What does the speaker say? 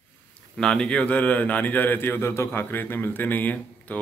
नानी के उधर, नानी जा रहती है उधर तो खाखरे इतने मिलते नहीं हैं, तो।